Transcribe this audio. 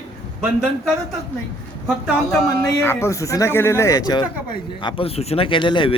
बंधन करतच नाही. फक्त आमचं म्हणणं हे आहे आपण सूचना का त्या मुलांना केलेल्या आहे याच्यावर. पुस्तकं पाहिजे. आपण सूचना केलेल्या आहे.